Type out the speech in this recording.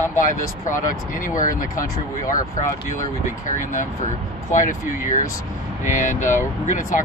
Come buy this product anywhere in the country. We are a proud dealer. We've been carrying them for quite a few years, and we're going to talk